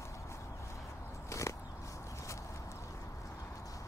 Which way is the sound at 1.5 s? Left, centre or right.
Left.